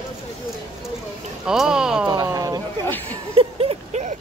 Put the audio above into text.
Oh.